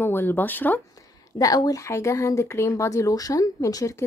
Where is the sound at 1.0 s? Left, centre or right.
Left.